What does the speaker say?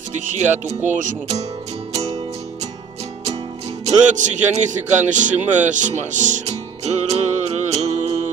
Ευτυχία του κόσμου. Έτσι γεννήθηκαν οι σημαίες μας.